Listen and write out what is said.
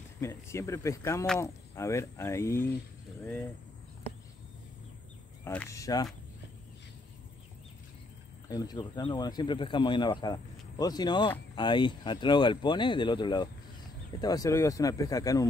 Mira, siempre pescamos, a ver, ahí se ve, allá. Hay unos chicos pescando, bueno, siempre pescamos ahí en la bajada. O si no, ahí, atrás de los galpones, del otro lado. Esta va a ser hoy, va a ser una pesca acá en un